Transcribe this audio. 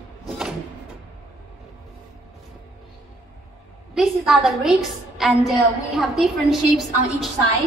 These are the racks, and we have different shapes on each side.